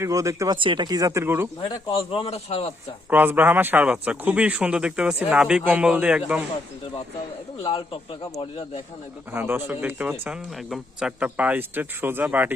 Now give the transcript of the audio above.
গরু দেখতে পাচ্ছি, এটা কি জাতের গরু? ভাই এটা ক্রস ব্রাহ্মা, একটা ষাঁড় বাচ্চা। ক্রস ব্রাহ্মা ষাঁড় বাচ্চা, খুবই সুন্দর দেখতে পাচ্ছি, নাভি কম্বল দিয়ে একদম। বাচ্চা একদম লাল টকটকা, বডিটা দেখান একদম। হ্যাঁ দর্শক দেখতে পাচ্ছেন একদম চারটা পা স্ট্রেট সোজা বাটি।